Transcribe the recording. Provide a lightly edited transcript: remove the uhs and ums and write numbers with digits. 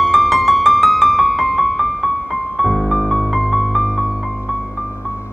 (no speech)